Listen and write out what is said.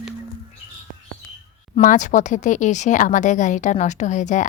মাঝ পথেতে এসে আমাদের গাড়িটা নষ্ট হয়ে যায়।